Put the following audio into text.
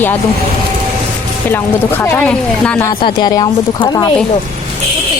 યાદું. પેલા હું બધું ખાતા ને, નાના હતા ત્યારે આવું બધું ખાતા આપે.